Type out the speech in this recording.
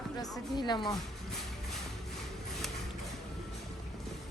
Burası değil ama.